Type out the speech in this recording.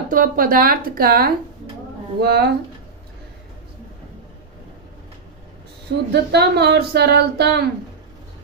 तत्व पदार्थ का वह शुद्धतम और सरलतम।